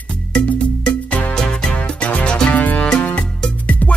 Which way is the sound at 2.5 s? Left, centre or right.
Left.